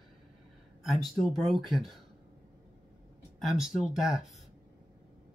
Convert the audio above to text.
I'm still broken. I'm still deaf.